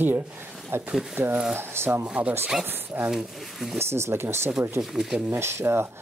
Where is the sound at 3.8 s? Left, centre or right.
Right.